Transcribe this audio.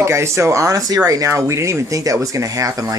Guys, so honestly right now, we didn't even think that was going to happen.